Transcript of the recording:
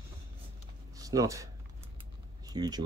It's not huge.